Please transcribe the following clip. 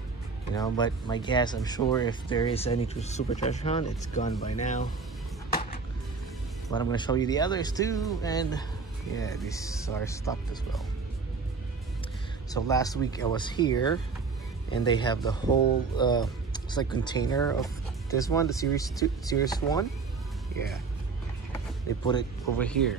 You know, but my guess, I'm sure if there is any Super Treasure Hunt, it's gone by now. But I'm gonna show you the others too, and yeah, these are stocked as well. So last week I was here, and they have the whole it's like container of this one, the series 2, series 1. Yeah, they put it over here.